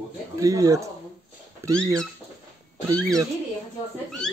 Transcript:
Привет. Привет. Привет.